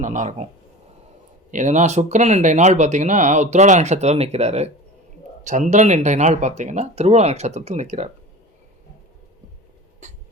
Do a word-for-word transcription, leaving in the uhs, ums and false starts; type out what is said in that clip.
நல்லாயிருக்கும். ஏன்னா சுக்கிரன் இன்றைய நாள் பார்த்தீங்கன்னா உத்திராட நட்சத்திரத்தில் நிற்கிறாரு. சந்திரன் இன்றைய நாள் பார்த்தீங்கன்னா திருவோண நட்சத்திரத்தில் நிற்கிறார்.